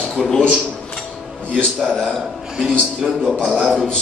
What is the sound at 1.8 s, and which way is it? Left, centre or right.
Speech, centre.